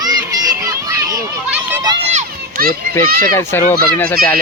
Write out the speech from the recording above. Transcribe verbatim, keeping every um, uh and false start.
हे प्रेक्षक आहेत सर्व बघण्यासाठी आले.